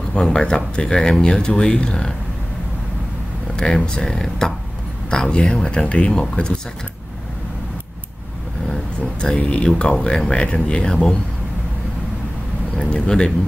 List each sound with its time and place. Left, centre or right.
0.1 s speech: centre
3.5 s speech: centre
8.6 s vehicle: centre
9.4 s speech: left
12.8 s speech: centre